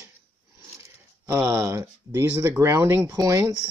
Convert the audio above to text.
These are the grounding points.